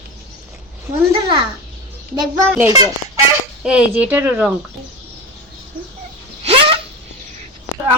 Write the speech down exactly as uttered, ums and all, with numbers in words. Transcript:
বন্ধুরা দেখবো। এই যে এই যে এটারও রং।